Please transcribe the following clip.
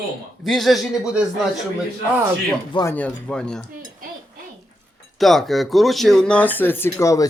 Він же ж і не буде знати, що ми. А, Чим? Ваня, Ваня. Эй, эй, эй. Так, коротше, у нас цікаве.